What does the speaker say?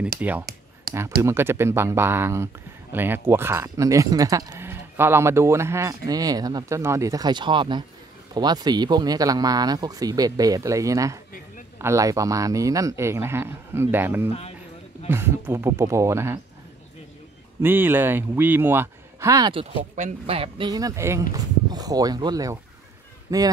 นิดเดียวนะพื้นมันก็จะเป็นบางๆอะไรเงี้ยกลัวขาดนั่นเองนะ ก็ลองมาดูนะฮะนี่สำหรับเจ้านอร์ดิถ้าใครชอบนะผมว่าสีพวกนี้กำลังมานะพวกสีเบจอะไรอย่างเงี้ยนะ อะไรประมาณนี้นั่นเองนะฮะแดดมัน ปูปูโปนะฮะ นี่เลยวีมัว 5.6 เป็นแบบนี้นั่นเองโอ้โหอย่างรวดเร็ว นี่นะ